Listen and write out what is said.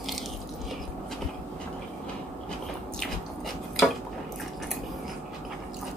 (no speech)